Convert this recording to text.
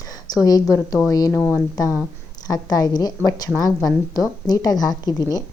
So ಹೇಗೆ ಬರುತ್ತೋ ಏನೋ ಅಂತ ಹಾಕ್ತಾಯಿದ್ದೀನಿ. ಬಟ್ ಚೆನ್ನಾಗಿ ಬಂತು, ನೀಟಾಗಿ ಹಾಕಿದ್ದೀನಿ.